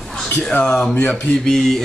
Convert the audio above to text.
Yeah, PB.